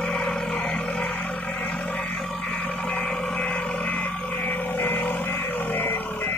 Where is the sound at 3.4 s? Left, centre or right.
Left.